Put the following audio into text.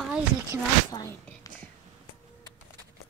Guys, I cannot find it.